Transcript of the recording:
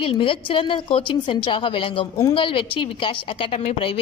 மிகச்சிறந்த கோச்சிங் சென்டராக விளங்கும் உங்கள் வெற்றி விகாஷ் அகாடமி பிரைவேட்.